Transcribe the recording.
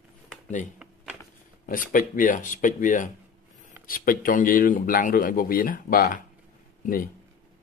នេះ spec វា spec ចង់និយាយរឿងកម្លាំងរឿងអីរបស់វាណាបាទនេះ។